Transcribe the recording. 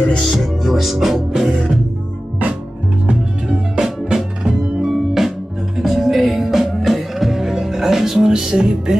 This shit, US Open. Hey, hey, I just wanna see.